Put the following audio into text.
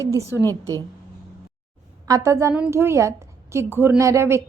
दिसून येते. आता जाणून घेऊयात की घोरणाऱ्या व्यक्ती.